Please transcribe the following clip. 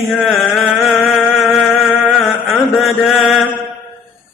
أبدا.